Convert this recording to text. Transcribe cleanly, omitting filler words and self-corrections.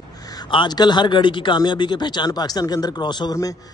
आजकल हर गाड़ी की कामयाबी की पहचान पाकिस्तान के अंदर क्रॉसओवर में।